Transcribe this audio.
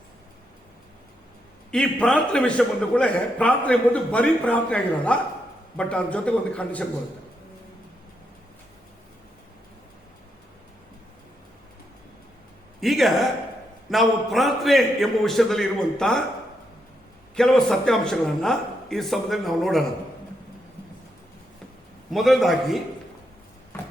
ಈ ಪ್ರಾರ್ಥನೆ ವಿಷಯ ಬಂದ ಕೂಡ, ಪ್ರಾರ್ಥನೆ ಎಂಬುದು ಬರೀ ಪ್ರಾರ್ಥನೆ ಆಗಿರಲ್ಲ, ಬಟ್ ಅದ್ರ ಜೊತೆಗೆ ಒಂದು ಕಂಡೀಷನ್ ಬರುತ್ತೆ. ಈಗ ನಾವು ಪ್ರಾರ್ಥನೆ ಎಂಬ ವಿಷಯದಲ್ಲಿ ಇರುವಂಥ ಕೆಲವು ಸತ್ಯಾಂಶಗಳನ್ನು ಈ ಸಮಯದಲ್ಲಿ ನಾವು ನೋಡೋಣ. ಮೊದಲದಾಗಿ.